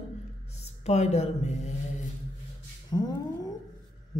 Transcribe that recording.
Spiderman.